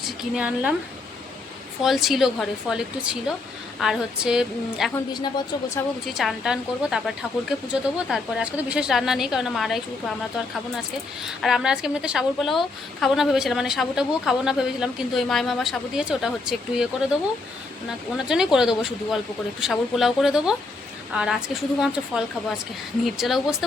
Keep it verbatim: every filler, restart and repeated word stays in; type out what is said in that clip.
কিনে আনলাম। ফল ছিল ঘরে, ফল একটু ছিল। আর হচ্ছে এখন বিছনাপত্র গোছাবো, গুছিয়ে চান টান করবো, তারপর ঠাকুরকে পুজো দেবো। তারপরে আজকে তো বিশেষ রান্না নেই, কারণ মারাই শুধু, আমরা তো আর খাবো না আজকে। আর আমরা আজকে এমনিতে সাবুর পোলাও খাবো না ভেবেছিলাম, মানে সাবু টাবুও খাবো না ভেবেছিলাম, কিন্তু ওই মাইমা আবার সাবু দিয়েছে, ওটা হচ্ছে একটু ইয়ে করে দেবো, ওনার জন্যই করে দেবো, শুধু অল্প করে একটু সাবুর পোলাও করে দেবো। আর আজকে শুধুমাত্র ফল খাবো, আজকে নির্জলা উপোস।